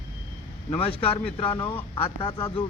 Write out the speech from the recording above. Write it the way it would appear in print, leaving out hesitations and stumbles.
नमस्कार मित्रांनो, आताचा जो